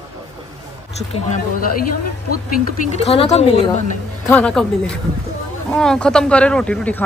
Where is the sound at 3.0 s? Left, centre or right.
Centre.